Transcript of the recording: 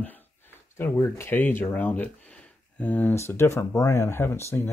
It's got a weird cage around it, and it's a different brand. I haven't seen